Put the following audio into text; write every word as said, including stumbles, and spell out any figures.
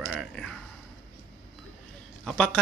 Apakah